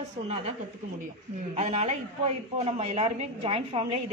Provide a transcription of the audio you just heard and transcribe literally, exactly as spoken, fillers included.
சொன்னாதான் கற்றுக்க முடியும். அதனால இப்போ இப்போ நம்ம எல்லாருமே ஜாயிண்ட் ஃபேமிலியாக.